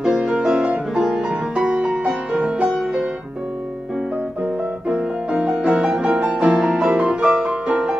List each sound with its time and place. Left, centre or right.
0.2 s music: centre
4.8 s music: centre